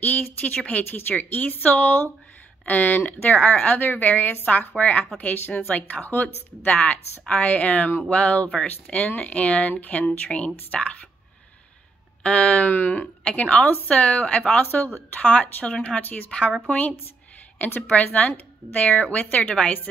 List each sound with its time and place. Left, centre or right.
0.0 s a sound: left
0.7 s a woman's voice: left
12.2 s a woman's voice: left
12.7 s speech: left
13.0 s a woman's voice: centre
16.0 s speech: left
16.3 s a woman's voice: left
18.0 s a woman's voice: left